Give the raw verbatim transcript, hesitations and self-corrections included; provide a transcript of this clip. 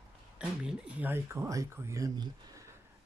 Emil i Jajko, Ajko i Emil.